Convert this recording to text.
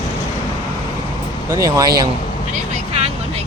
ตัวนี้หอยหยัง อันนี้หอยคางเหมือนหอย